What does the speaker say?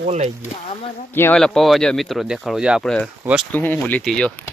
ઓલાઈ ગયું. ક્યાં ઓલા પૌવા જો મિત્રો દેખાડો, જો આપણે વસ્તુ શું શું લીધી જો.